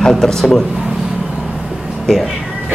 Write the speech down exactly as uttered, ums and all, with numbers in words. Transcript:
Hal tersebut. Ya.